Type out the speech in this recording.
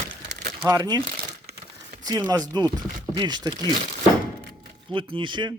Гарні. Ці в нас йдуть більш такі плотніші.